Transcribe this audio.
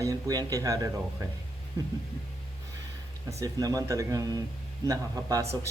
Ayan po yan kay Harry Roque. As if naman talagang nakakapasok.